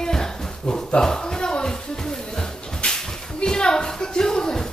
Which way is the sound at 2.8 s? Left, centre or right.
Left.